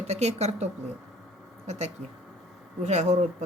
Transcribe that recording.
Таких картоплин. Отаких. Уже город.